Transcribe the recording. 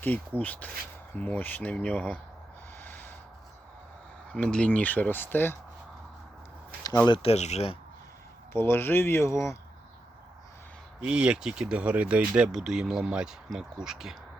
Такий куст мощний в нього. Медленніше росте, але теж вже положив його. І як тільки до гори дойде, буду їм ламати макушки.